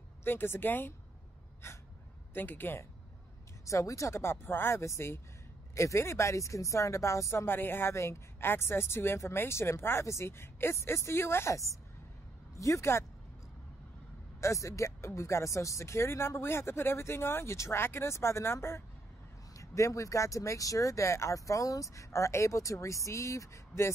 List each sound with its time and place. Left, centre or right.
0.2 s speech: left
2.3 s speech: left
3.6 s speech: left
14.4 s speech: left
19.5 s speech: left